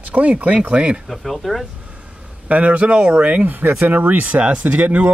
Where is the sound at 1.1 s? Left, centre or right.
Centre.